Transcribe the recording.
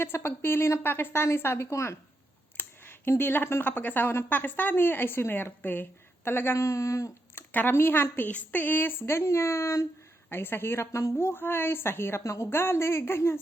Sa pagpili ng Pakistani, sabi ko nga, hindi lahat ng nakapag-asawa ng Pakistani ay sinerte. Talagang karamihan, tiis-tiis, ganyan. Ay sa hirap ng buhay, sa hirap ng ugali, ganyan.